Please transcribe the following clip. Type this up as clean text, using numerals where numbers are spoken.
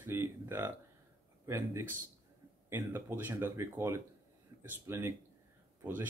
The appendix in the position that we call it splenic position.